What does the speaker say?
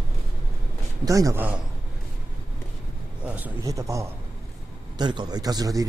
ダイナがその入れたか、誰かがいたずらで入れ